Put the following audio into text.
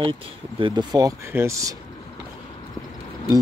That the fog has.